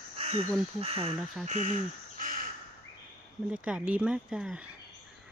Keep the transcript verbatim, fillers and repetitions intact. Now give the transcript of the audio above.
อยู่บนภูเขานะคะที่นี่ บรรยากาศดีมากจ้า